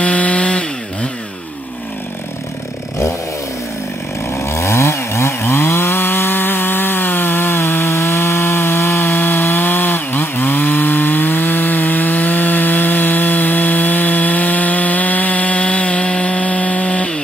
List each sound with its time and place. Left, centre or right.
0.0 s chainsaw: left
4.4 s chainsaw: left